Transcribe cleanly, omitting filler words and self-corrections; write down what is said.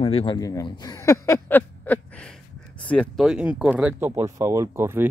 Me dijo alguien a mí. Si estoy incorrecto, por favor, corrígeme.